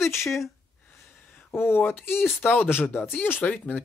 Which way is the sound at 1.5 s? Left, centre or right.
Left.